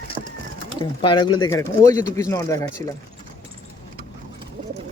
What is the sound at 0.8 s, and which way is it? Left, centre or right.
Speech, centre.